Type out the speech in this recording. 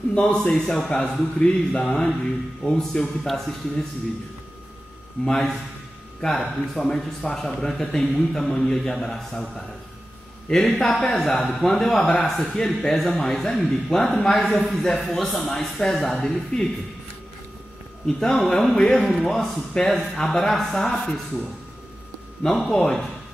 Não sei se é o caso do Cris, da Andy ou o seu que está assistindo esse vídeo. Mas, cara, principalmente os faixa branca tem muita mania de abraçar o cara. Ele tá pesado. Quando eu abraço aqui, ele pesa mais ainda. E quanto mais eu fizer força, mais pesado ele fica. Então, é um erro nosso abraçar a pessoa. Não pode.